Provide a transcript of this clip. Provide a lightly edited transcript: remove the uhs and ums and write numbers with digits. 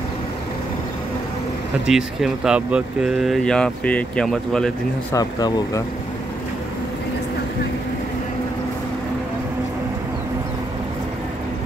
हदीस के मुताबिक यहाँ पे क़यामत वाले दिन हिसाब किताब होगा।